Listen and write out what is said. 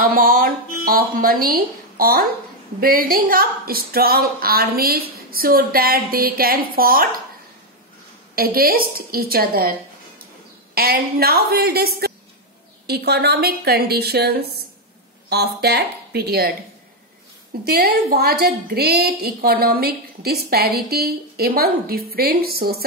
Amount of money on building up strong armies so that they can fight against each other. And now we'll discuss economic conditions of that period. There was a great economic disparity among different social